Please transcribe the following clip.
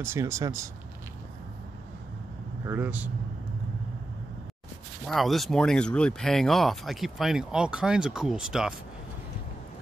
Seen it since. There it is. Wow, this morning is really paying off. I keep finding all kinds of cool stuff.